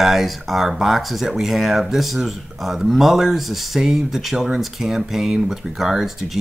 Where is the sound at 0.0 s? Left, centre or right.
Centre.